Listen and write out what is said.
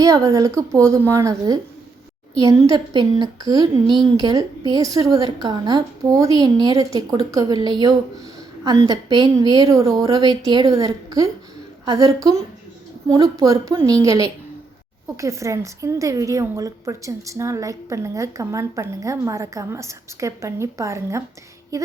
அவர்களுக்கு போதுமானது. எந்த பெண்ணுக்கு நீங்கள் பேசுவதற்கான போதிய நேரத்தை கொடுக்கவில்லையோ அந்த பெண் வேறொரு உறவை தேடுவதற்கு அதற்கும் முழு பொறுப்பு நீங்களே. ஓகே ஃப்ரெண்ட்ஸ், இந்த வீடியோ உங்களுக்கு பிடிச்சிருந்துச்சுன்னா லைக் பண்ணுங்கள், கமெண்ட் பண்ணுங்கள், மறக்காமல் சப்ஸ்கிரைப் பண்ணி பாருங்கள். இது.